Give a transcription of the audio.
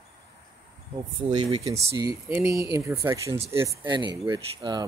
Hopefully we can see any imperfections, if any, which